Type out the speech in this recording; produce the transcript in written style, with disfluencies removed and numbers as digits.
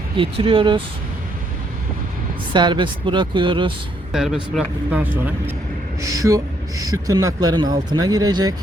Getiriyoruz. Serbest bırakıyoruz. Serbest bıraktıktan sonra şu tırnakların altına girecek.